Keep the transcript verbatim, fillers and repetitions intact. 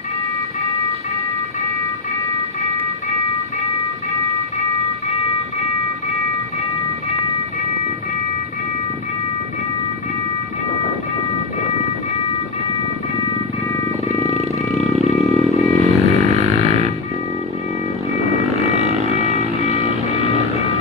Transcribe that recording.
(no speech)